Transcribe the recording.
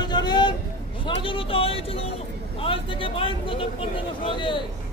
জানেন, স্বাধীনতা হয়েছিল আজ থেকে 52-53 বছর আগে।